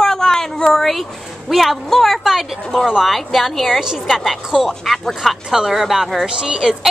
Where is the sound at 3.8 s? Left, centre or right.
Centre.